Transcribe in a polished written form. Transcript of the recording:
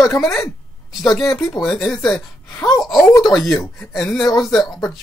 Coming in. She started getting people, and they said, "How old are you?" And then they also said, "But